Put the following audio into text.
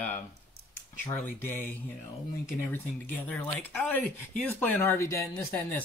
Charlie Day, you know, linking everything together, like, oh, he is playing Harvey Dent and this, that, and this.